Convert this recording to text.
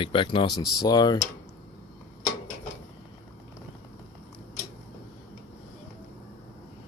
Back nice and slow.